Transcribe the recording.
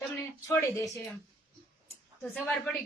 તમને છોડી દેશે એમ. તો સવાર પડી.